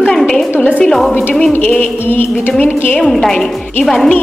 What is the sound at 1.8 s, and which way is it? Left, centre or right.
Music, left.